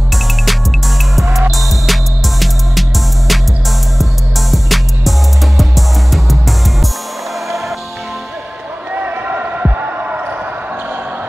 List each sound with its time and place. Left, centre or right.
0.1 s music: centre
8.9 s basketball bounce: right